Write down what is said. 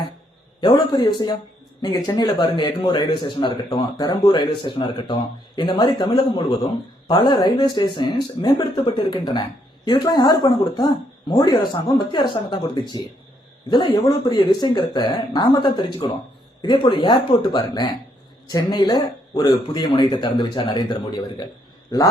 எவ்வளவு பெரிய விஷயம். நீங்க சென்னையில பாருங்க, எக்மோர் ரயில்வே ஸ்டேஷனா இருக்கட்டும், பெரம்பூர் ரயில்வே ஸ்டேஷனா இருக்கட்டும், இந்த மாதிரி தமிழகம் முழுவதும் பல ரயில்வே ஸ்டேஷன்ஸ் மேம்படுத்தப்பட்டிருக்கின்றன. இதுக்கெல்லாம் யாரு பணம் கொடுத்தா? மோடி அரசாங்கம், மத்திய அரசாங்கம் தான் கொடுத்துச்சு. இதெல்லாம் எவ்வளவு பெரிய விஷயங்கிறத நாம தான் தெரிஞ்சுக்கணும். இதே போல ஏர்போர்ட் பாருங்களேன், சென்னையில ஒரு புதிய முனையத்தை திறந்து வச்சார் நரேந்திர மோடி அவர்கள்.